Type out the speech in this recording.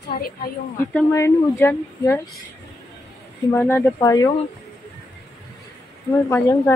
Cari payung, Mak. Kita main hujan, guys. Di mana ada payung? Payung.